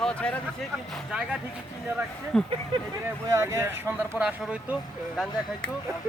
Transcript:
ছেড়ে দিছে, কিন্তু জায়গা ঠিকই চিনে রাখছে। এই জায়গায় বয়ে আগে সন্ধ্যার পর আসর হইতো, গাঞ্জা খাইতো।